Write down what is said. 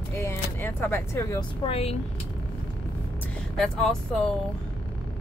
An antibacterial spray that's also